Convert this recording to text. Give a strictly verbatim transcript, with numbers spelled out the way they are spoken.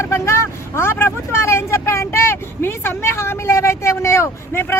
సందర్భంగా ఆ ప్రభుత్వాలు ఏం చెప్పాయంటే, మీ సమ్మె హామీలు ఏవైతే ఉన్నాయో మేము.